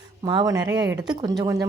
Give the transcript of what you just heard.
மாவை நிறையா எடுத்து கொஞ்சம் கொஞ்சம்.